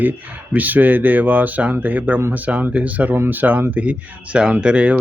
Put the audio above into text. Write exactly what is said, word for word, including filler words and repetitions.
విశ్వే దేవా శాంతి, బ్రహ్మ శాంతి, సర్వం శాంతి, శాంతిరేవ.